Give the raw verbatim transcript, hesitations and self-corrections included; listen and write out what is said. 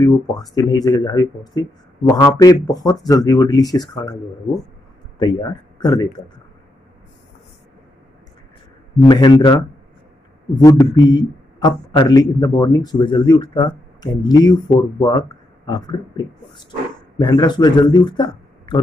वो पहुंचते, नई जगह जहाँ भी पहुंचते, वहाँ पे बहुत जल्दी वो डिलीशियस खाना जो है वो तैयार कर देता था। Mahendra would be up early in the morning, सुबह जल्दी उठता, and leave for work after breakfast. Mahendra सुबह जल्दी उठता। और।